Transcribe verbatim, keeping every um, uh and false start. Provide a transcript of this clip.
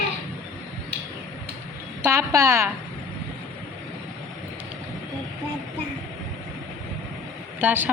পাপা। তার।